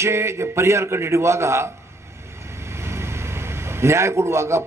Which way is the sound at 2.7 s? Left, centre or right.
Right.